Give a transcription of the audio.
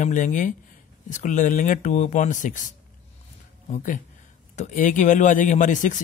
हम लेंगे, इसको ले लेंगे 2/6। ओके, तो ए की वैल्यू आ जाएगी हमारी 6।